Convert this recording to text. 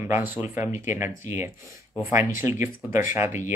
Imran soul family की energy है वो फाइनेंशियल गिफ्ट को दर्शा रही है।